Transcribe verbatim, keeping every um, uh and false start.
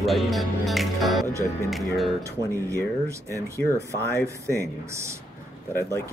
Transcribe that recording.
Writing at New England College. I've been here twenty years, and here are five things that I'd like